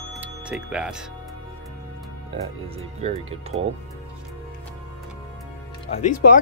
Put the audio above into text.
Take that. That is a very good pull. These boxes.